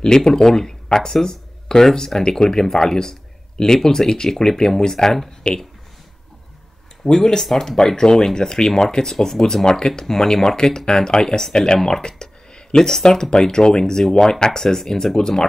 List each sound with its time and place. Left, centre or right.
0.0 s speech: centre
7.1 s speech: centre